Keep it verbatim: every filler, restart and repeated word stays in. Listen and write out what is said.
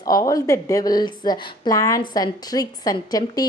All the devil's plans and tricks and temptations.